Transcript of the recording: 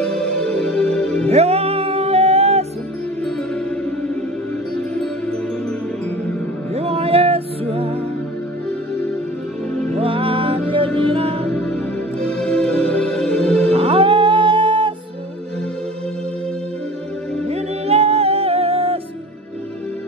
Yesu. Yesu. Yesu.